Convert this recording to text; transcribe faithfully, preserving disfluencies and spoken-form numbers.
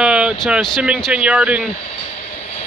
Uh, to Symington Yard in.